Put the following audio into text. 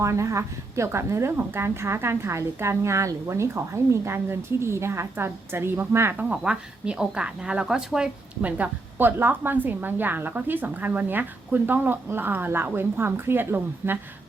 นะคะ เกี่ยวกับในเรื่องของการค้าการขายหรือการงาน หรือวันนี้ขอให้มีการเงินที่ดีนะคะ จะดีมากๆ ต้องบอกว่ามีโอกาสนะคะแล้วก็ช่วยเหมือนกับปลดล็อกบางสิ่งบางอย่าง แล้วก็ที่สำคัญวันนี้คุณต้องละเว้นความเครียดลงนะ